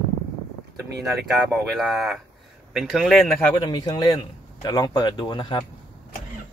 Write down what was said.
จะมีนาฬิกาบอกเวลา เป็นเครื่องเล่นนะครับ ก็จะมีเครื่องเล่นเดี๋ยวลองเปิดดูนะครับ